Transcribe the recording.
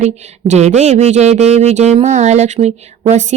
जय देवी जय देवी जय महालक्ष्मी. वसी.